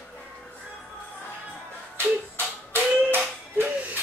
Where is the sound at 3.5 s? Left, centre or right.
Right.